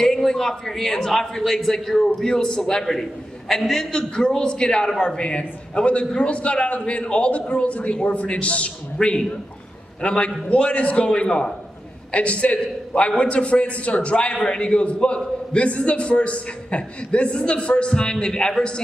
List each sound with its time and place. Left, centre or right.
0.0 s a man's voice: centre; by 8.7 s left
10.0 s a man's voice: left